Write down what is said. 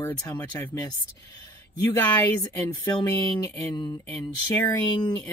Words how much I've missed you guys and filming and sharing.